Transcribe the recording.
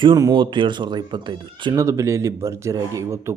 June 30, 2025. ಚಿನ್ನದ ಬೆಲೆಯಲ್ಲಿ ಭರ್ಜರಿಯಾಗಿ ಇವತ್ತು.